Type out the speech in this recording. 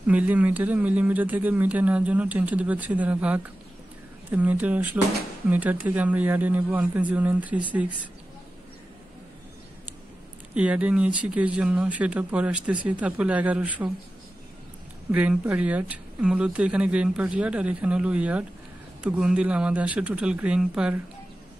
মিলিমিটারে, millimetre থেকে metre নেওয়ার জন্য 10 to the power 3 দ্বারা ভাগ। তো মিটার আসলো, মিটার থেকে আমরা ইয়ার্ডে নেব 1.0936। ইয়ার্ডে নিয়েছি কি জন্য সেটা পরে আসতেছি। তারপরে 1100 গ্রেন পার ইয়ার্ড, মূলত এখানে গ্রেন পার ইয়ার্ড আর এখানে হলো ইয়ার্ড। তো গুণ দিলে আমাদের আসে টোটাল গ্রেন পার।